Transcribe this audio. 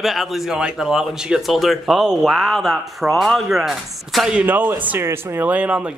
I bet Adley's gonna like that a lot when she gets older. Oh wow, that progress. That's how you know it's serious, when you're laying on the